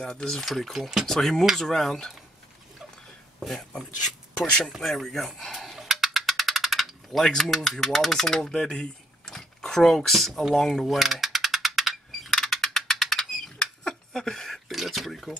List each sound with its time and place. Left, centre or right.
0.0 s speech: centre
3.3 s speech: centre
4.5 s speech: centre
4.7 s music: centre
7.2 s speech: centre
10.5 s mechanisms: centre
12.4 s a sound: centre
13.6 s speech: centre